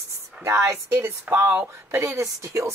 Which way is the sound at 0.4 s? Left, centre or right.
Right.